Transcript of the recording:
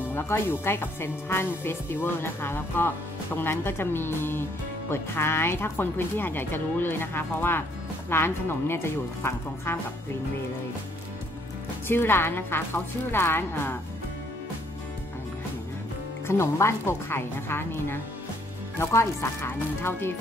แล้วก็อยู่ใกล้กับเซ็นทรัลเฟสติวัลนะคะ แล้วก็ตรงนั้นก็จะมีเปิดท้าย ถ้าคนพื้นที่หาดใหญ่จะรู้เลยนะคะ เพราะว่าร้านขนมเนี่ยจะอยู่ฝั่งตรงข้ามกับกรีนเวย์เลย ชื่อร้านนะคะ เขาชื่อร้าน อะไรนะเนี่ยนะขนมบ้านโกไข่นะคะนี่นะ แล้วก็อีกสาขาหนึ่งเท่าที่